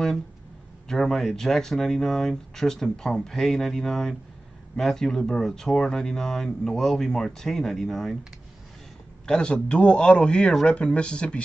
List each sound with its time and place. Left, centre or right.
0.8 s speech: centre
9.2 s speech: centre